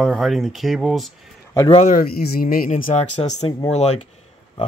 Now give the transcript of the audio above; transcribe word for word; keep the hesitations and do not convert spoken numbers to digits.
Hiding the cables. I'd rather have easy maintenance access. Think more like